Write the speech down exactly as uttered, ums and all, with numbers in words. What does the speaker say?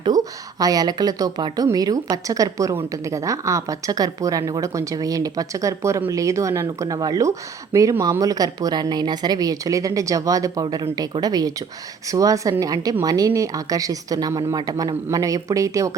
ఆ యాలకులతో పాటు మీరు పచ్చకర్పూరం ఉంటుంది కదా, ఆ పచ్చకర్పూరాన్ని కూడా కొంచెం వేయండి. పచ్చకర్పూరం లేదు అని అనుకున్న వాళ్ళు మీరు మామూలు కర్పూరాన్ని అయినా సరే వేయచ్చు, లేదంటే జవ్వాదు పౌడర్ ఉంటే కూడా వేయచ్చు. సువాసనని అంటే మనీని ఆకర్షిస్తున్నాం అనమాట మనం. మనం ఎప్పుడైతే ఒక